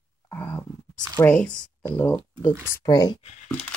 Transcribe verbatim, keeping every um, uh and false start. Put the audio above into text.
um, sprays, the little loop spray.